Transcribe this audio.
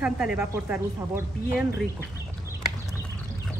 Santa le va a aportar un sabor bien rico.